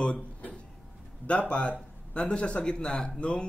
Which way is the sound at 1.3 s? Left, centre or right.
Left.